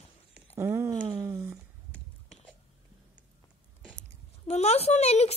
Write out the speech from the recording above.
Bundan sonra en